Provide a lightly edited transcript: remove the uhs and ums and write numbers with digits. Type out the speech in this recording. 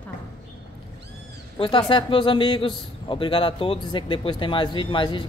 Tá. Pois tá certo, meus amigos. Obrigado a todos. Dizer que depois tem mais vídeo, mais vídeo.